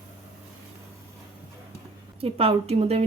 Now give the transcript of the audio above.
এই পাউরুটির মধ্যে আমি